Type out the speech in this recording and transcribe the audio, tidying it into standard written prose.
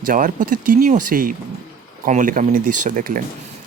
যাওয়ার পথে তিনিও সেই কমলিকামিনী দৃশ্য দেখলেন।